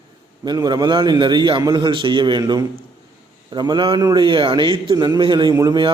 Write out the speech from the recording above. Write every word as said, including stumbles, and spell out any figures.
மேலும் ரமலானில் நிறைய அமல்கள் செய்ய வேண்டும். ரமலானுடைய அனைத்து நன்மைகளையும் முழுமையாக.